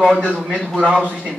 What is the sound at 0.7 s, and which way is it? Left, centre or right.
Speech, centre.